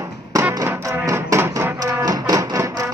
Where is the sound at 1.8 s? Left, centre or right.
Right.